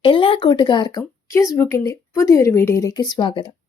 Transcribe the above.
എല്ലാ കൂട്ടുകാർക്കും ക്യൂസ് ബുക്കിന്റെ പുതിയൊരു വീഡിയോയിലേക്ക് സ്വാഗതം.